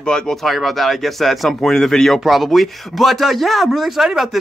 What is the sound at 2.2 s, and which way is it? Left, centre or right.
Speech, centre.